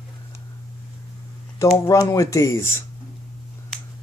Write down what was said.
Don't run with these.